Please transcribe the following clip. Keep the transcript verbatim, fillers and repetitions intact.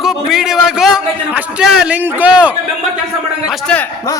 P D ಒಗೂ ಅಷ್ಟೇ link. Member ಕೆಲಸ ಮಾಡಂಗ. ಅಷ್ಟೇ.